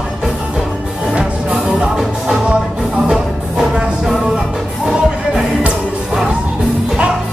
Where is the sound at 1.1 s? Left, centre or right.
Centre.